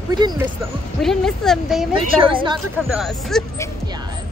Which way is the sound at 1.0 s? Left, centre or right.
Centre.